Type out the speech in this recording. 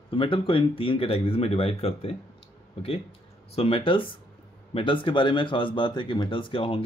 तो मेटल को इन तीन कैटेगरीज में डिवाइड करते हैं। ओके, सो मेटल्स के बारे में ख़ास बात है कि मेटल्स क्या होंगे।